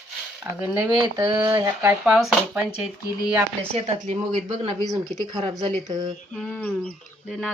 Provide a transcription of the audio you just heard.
अगं नव्हे तर ह्या काय पावसाने पंचायत केली आपल्या शेतातली मुगीत बघ ना भिजून किती खराब झाले तर. लय.